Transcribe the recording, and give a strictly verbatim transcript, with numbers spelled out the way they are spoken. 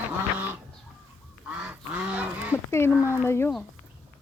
Ba't kayo lumalayo?